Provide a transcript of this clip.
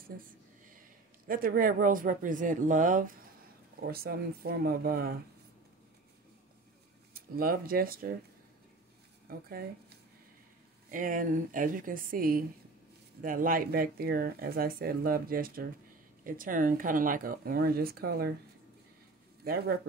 Let the red rose represent love or some form of love gesture. Okay. And as you can see, that light back there, as I said, love gesture, it turned kind of like an orangish color. That